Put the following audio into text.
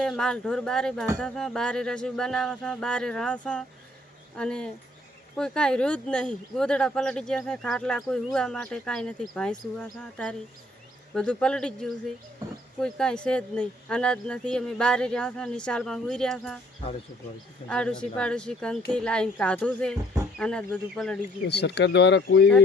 માલ ઢોર બારે બાંધા છે, બારે રસોઈ બનાવે છે, બારે રહે છે અને કોઈ કાંઈ રહ્યું જ નહીં. ગોદડા પલટી ગયા છે, ખાટલા કોઈ હુવા માટે કાંઈ નથી. ભેંસ હુવા છે, તારે બધું પલટી જ ગયું છે, કોઈ કાંઈ છે જ નહીં, અનાજ નથી. અમે બારે રહ્યા છે, નિશાળમાં હુઈ રહ્યા છે. આડોશી પાડોશી કંથી લાઈન કાધું છે, અનાજ બધું પલળી ગયું છે. સરકાર દ્વારા કોઈ